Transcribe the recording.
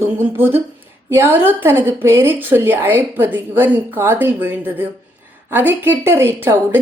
தூங்கும் போது யாரோ தனது பெயரை சொல்லி அழைப்பது இவரின் காதில் விழுந்தது. அதை கேட்ட ரீட்டா.